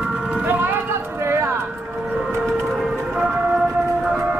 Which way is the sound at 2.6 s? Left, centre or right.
Centre.